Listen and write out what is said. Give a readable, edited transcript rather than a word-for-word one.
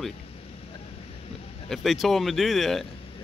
If they told him to do that.